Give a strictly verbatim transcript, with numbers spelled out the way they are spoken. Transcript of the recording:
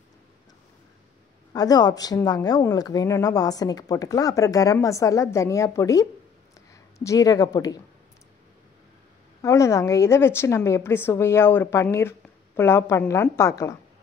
அது ஆப்ஷன் தாங்க, உங்களுக்கு வேணும்னா வாசனைக்கு போட்டுக்கலாம். அப்புறம் கரம் மசாலா, தனியா பொடி, ஜீரக பொடி, அவ்வளோதாங்க. இதை வச்சு நம்ம எப்படி சுவையாக ஒரு பன்னீர் புலாவ் பண்ணலான்னு பார்க்கலாம்.